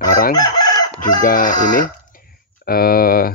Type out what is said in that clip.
Arang juga ini.